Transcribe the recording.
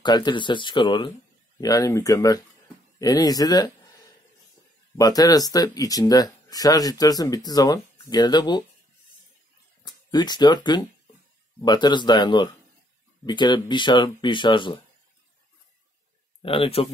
Kaliteli ses çıkarıyor. Yani mükemmel. En iyisi de bataryası da içinde. Şarj ettirirsin, bittiği zaman genelde bu 3-4 gün bataryası dayanıyor. Bir kere bir şarj bir şarjla. Yani çok.